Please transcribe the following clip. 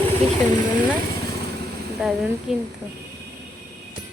কি সুন্দর না, দারুণ কিন্তু।